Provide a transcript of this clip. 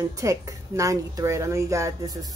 Tech 90 thread. I know you guys, this is